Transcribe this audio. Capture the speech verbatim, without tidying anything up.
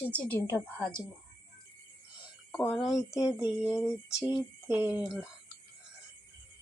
ডিমটা ভাজবো। কড়াইতে দিয়ে দিচ্ছি তেল।